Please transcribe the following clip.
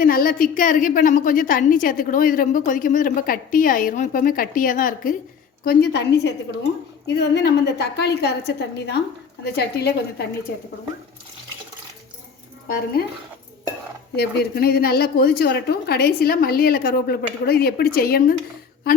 இது நல்லா திக்காக இருக்குது. இப்போ நம்ம கொஞ்சம் தண்ணி சேர்த்துக்கிடுவோம். இது ரொம்ப கொதிக்கும் போது ரொம்ப கட்டி ஆயிரும். இப்போவுமே கட்டியாக தான் இருக்குது. கொஞ்சம் தண்ணி சேர்த்துக்கிடுவோம். இது வந்து நம்ம இந்த தக்காளிக்கு அரைச்ச தண்ணி தான். அந்த சட்டியிலே கொஞ்சம் தண்ணி சேர்த்துக்கிடுவோம். பாருங்கள் இது எப்படி இருக்குன்னு. இது நல்லா கொதித்து வரட்டும். கடைசியில் மல்லி இலை கருவேப்பிலை போட்டுக்கிடுவோம். இது எப்படி செய்யணும்னு.